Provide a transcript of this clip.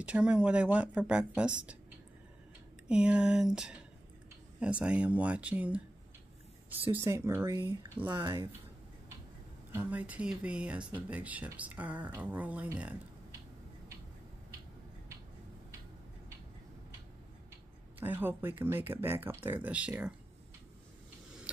Determine what I want for breakfast. And as I am watching Sault Ste. Marie live on my TV as the big ships are rolling in. I hope we can make it back up there this year.